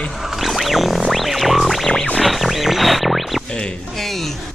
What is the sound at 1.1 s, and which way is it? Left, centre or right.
Music, centre.